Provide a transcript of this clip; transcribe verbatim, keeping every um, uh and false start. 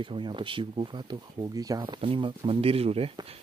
देखो यहाँ पर शिव गुफा तो होगी क्या पता नहीं, मंदिर जरूर है।